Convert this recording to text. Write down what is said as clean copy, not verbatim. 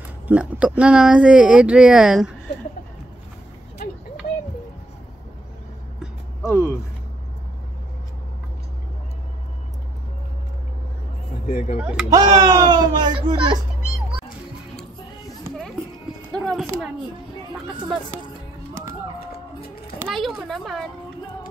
Nauto na naman si Adriel. Ay, ano ba yan? Oh. Oh my goodness! Turuan mo si Mami. Baka tumalsik. Layo mo naman.